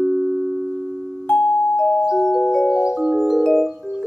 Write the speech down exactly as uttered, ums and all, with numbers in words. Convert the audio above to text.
(no speech)